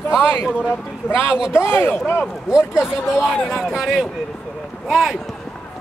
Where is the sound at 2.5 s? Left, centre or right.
Centre.